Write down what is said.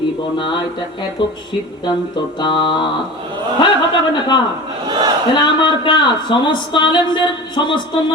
দিব না, এটা একক সিদ্ধান্ত কার? হ্যাঁ, কথা বলে না কার? তাহলে আমার কাজ সমস্ত আলেমদের সমস্ত।